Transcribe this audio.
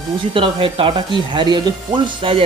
दूसरी तरफ है टाटा की हैरियर जो फुल साइज।